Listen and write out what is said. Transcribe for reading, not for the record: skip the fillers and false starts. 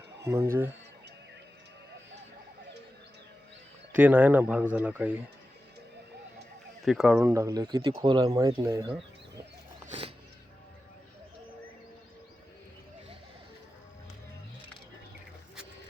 म्हणजे ते नाही ना भाग झाला काही, ते काढून टाकले. किती खोल आहे माहीत नाही. हा.